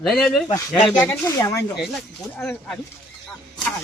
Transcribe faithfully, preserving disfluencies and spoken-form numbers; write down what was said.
લઈ લે, લઈ લે. બસ, જગ્યા કરજો ને, વાંધો. એટલે બોલ, આ- આ- આ-